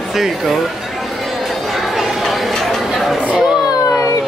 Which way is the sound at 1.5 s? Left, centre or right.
Centre.